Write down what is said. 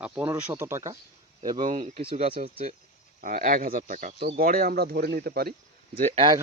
1500 টাকা এবং কিছু গাছে হচ্ছে 1000 টাকা। তো গড়ে আমরা ধরে নিতে পারি যে